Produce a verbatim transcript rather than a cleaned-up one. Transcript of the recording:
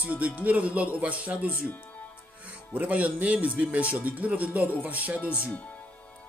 You, the glory of the Lord overshadows you. Wherever your name is being mentioned, the glory of the Lord overshadows you.